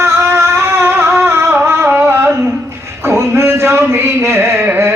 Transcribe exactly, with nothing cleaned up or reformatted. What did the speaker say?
কোন জমিনে।